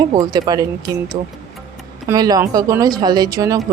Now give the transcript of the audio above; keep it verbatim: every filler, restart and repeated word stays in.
বলতে পারেন। কিন্তু আমি লঙ্কাগুলো ঝালের জন্য।